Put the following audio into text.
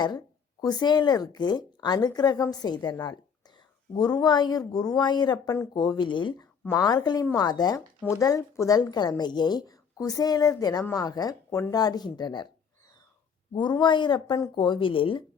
குசேலருக்கு அனுக்கிரகம் செய்த நாள். குருவாயூர் குருவாயூரப்பன் கோவிலில் மார்கழி மாத முதல் புதன்கிழமையை குசேலர் தினமாக கொண்டாடுகின்றனர். குருவாயூரப்பன் கோவிலில்.